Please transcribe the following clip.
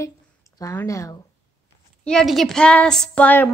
I don't know. You have to get passed by a